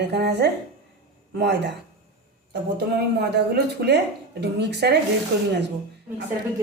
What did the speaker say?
এখানে আছে ময়দা। তা প্রথমে আমি ময়দাগুলো ছুলে একটু মিক্সারে গ্রেট করে নিয়ে আসবো। মিক্সারে।